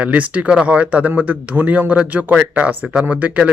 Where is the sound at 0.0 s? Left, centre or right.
Centre.